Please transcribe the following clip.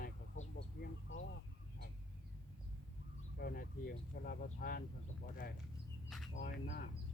ก็คงบ่เพียงพอครับ เจ้าหน้าที่ของชลประทานเพิ่นก็บ่ได้ปล่อยน้ำ